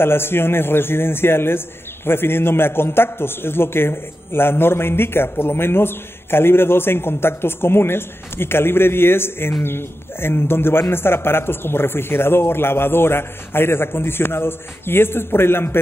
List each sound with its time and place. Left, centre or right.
0.0 s a man's voice: left